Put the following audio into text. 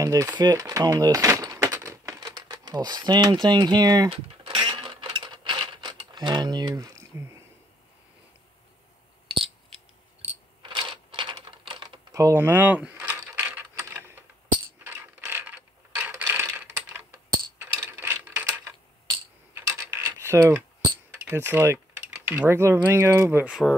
And they fit on this little stand thing here. And you pull them out. So it's like regular bingo, but for